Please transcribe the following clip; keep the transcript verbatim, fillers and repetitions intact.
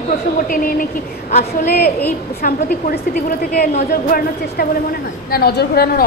প্রসঙ্গ টেনে এনে কি আসলে এই সাম্প্রতিক পরিস্থিতিগুলো থেকে নজর ঘোরানোর চেষ্টা বলে মনে হয়? না, নজর ঘোরানোর।